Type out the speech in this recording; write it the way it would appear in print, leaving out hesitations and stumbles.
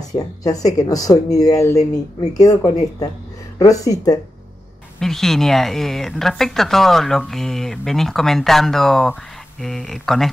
Ya sé que no soy mi ideal de mí, me quedo con esta. Rosita. Virginia, respecto a todo lo que venís comentando con